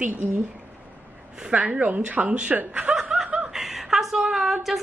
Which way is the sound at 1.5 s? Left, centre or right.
Right.